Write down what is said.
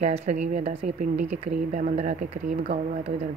Gas लगी हुई है। इधर से ये पिंडी के करीब है, मंदरा के करीब गाँव है, तो इधर।